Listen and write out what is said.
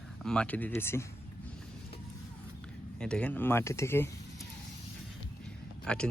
মাটি দিতেছি। এই দেখেন মাটি থেকে 8।